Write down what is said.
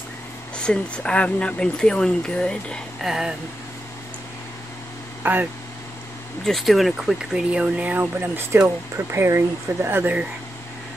Since I've not been feeling good, I'm just doing a quick video now, but I'm still preparing for the other